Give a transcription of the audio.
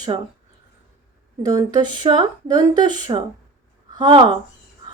দন্তস্ব দন্তস্ব, হ।